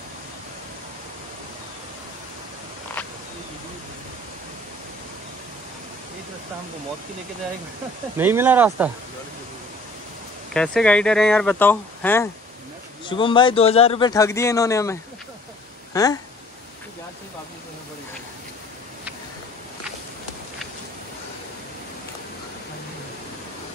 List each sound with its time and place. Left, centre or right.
8.2 s speech: centre
10.5 s speech: centre